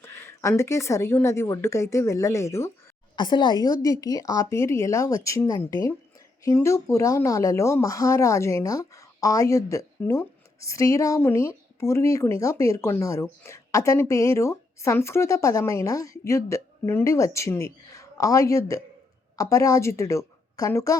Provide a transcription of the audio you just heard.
అందుకే సరయూ నది ఒడ్డుకైతే వెళ్ళలేదు. అసలు అయోధ్యకి ఆ పేరు ఎలా వచ్చిందంటే, హిందూ పురాణాలలో మహారాజైన ఆయుధ్ను శ్రీరాముని పూర్వీకునిగా పేర్కొన్నారు. అతని పేరు సంస్కృత పదమైన యుధ్ నుండి వచ్చింది. ఆయుధ్ అపరాజితుడు కనుక.